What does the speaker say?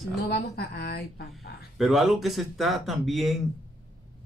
No vamos para... Ay, papá. Pero algo que se está también